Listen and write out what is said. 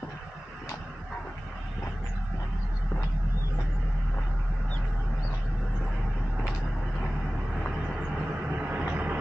(no speech)